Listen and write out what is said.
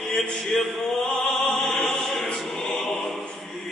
Непщевати.